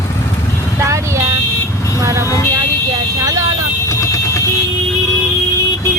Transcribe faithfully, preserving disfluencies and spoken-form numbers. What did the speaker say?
તાળિયા. મારા મમ્મી આવી ગયા છે. હાલો હાલો.